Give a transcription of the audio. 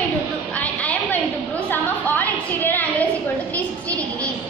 I am going to prove sum of all exterior angles equal to 360 degree.